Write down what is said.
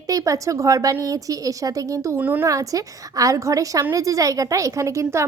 দেখতেই পাচ্ছ ঘর বানিয়েছি, এর সাথে কিন্তু উনুনও আছে। আর ঘরের সামনে যে জায়গাটা, এখানে কিন্তু।